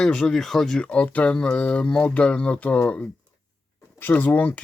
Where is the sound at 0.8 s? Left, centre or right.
Left.